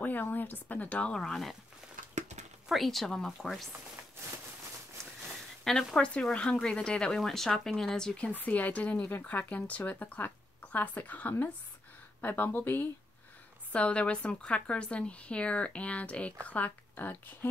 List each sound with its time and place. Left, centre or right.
0.0 s a woman's voice: left
1.1 s speech: centre
2.7 s speech: centre
5.6 s speech: centre
8.4 s a woman's voice: left
13.7 s a woman's voice: left